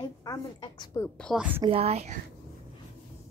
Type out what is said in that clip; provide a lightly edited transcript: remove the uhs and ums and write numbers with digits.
I'm an expert plus guy.